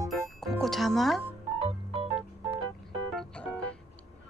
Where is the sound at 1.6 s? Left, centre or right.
Centre.